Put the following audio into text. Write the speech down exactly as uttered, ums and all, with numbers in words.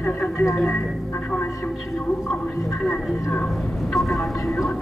La Ferté-Alais. Information kilo enregistrée à dix heures. Température.